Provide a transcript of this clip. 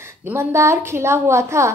मंदार खिला हुआ था।